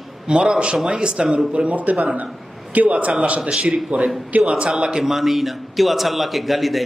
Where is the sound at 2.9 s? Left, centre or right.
Right.